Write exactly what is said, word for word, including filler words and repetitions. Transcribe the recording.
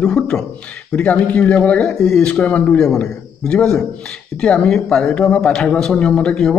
এইটো সূত্ৰ। গতিকে আমি কি উলিয়াব লাগে? এই এ স্কুৱাৰ মানটো উলিয়াব লাগে, বুজি পাইছে? এতিয়া আমি এইটো আমাৰ পাইথাগোৰাছৰ নিয়ম মতে কি হ'ব?